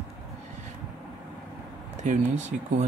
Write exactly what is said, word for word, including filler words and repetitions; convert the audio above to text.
Thevenin's equivalent.